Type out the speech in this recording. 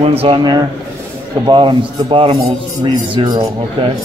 Ones on there, the bottom will read 0, okay?